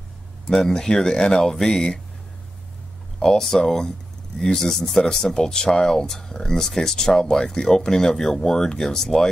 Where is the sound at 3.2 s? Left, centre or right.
Centre.